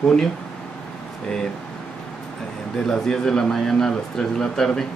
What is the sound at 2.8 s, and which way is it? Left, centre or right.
Speech, centre.